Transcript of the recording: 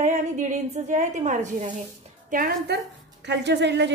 आहे आणि 1.5 इंच जे आहे ते मार्जिन आहे. त्यानंतर खालच्या साईडला.